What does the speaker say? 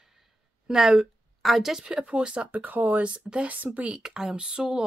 Now, I did put a post up because this week I am so